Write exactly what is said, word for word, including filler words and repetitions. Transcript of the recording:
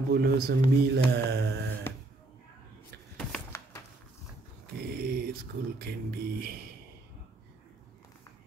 Puluh sembilan. Okay, Skullcandy.